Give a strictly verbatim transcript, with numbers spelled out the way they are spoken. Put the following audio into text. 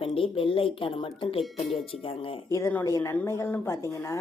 பண்ணி பெல் ஐக்கானை மட்டும் கிளிக் பண்ணி வச்சுக்காங்க. இதனுடைய நன்மைகள்னு பார்த்தீங்கன்னா.